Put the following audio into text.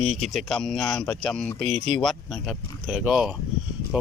มีกิจกรรมงานประจำปีที่วัดนะครับ แต่ก็